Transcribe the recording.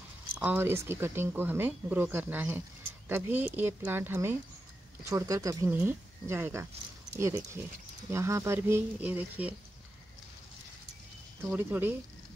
और इसकी कटिंग को हमें ग्रो करना है, तभी ये प्लांट हमें छोड़कर कभी नहीं जाएगा। ये देखिए यहाँ पर भी, ये देखिए थोड़ी थोड़ी।